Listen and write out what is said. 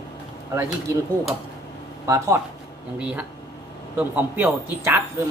อะไรที่กินคู่กับ ปลาทอดอย่างดีฮะ เพิ่มความเปรี้ยวจี๊ดจ๊าดด้วย.